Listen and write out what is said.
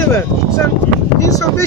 Ver. Sen insan 5